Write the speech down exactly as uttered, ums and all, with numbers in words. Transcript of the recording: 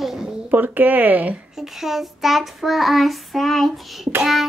¿Por qué? Because that's for our side. And